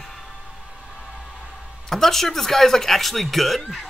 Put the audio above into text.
I'm not sure if this guy is like actually good.